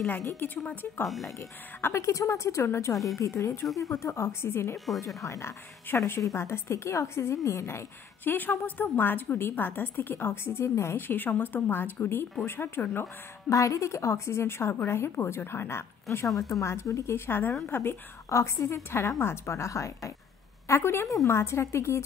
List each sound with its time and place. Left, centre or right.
0.4 s a woman's voice: left
1.0 s speech: centre
1.8 s a woman's voice: left
3.6 s speech: centre
3.9 s a woman's voice: left
4.7 s speech: centre
5.0 s a woman's voice: left
8.2 s a woman's voice: left
13.5 s a woman's voice: left
16.3 s a woman's voice: left
17.3 s a woman's voice: left
18.3 s a woman's voice: left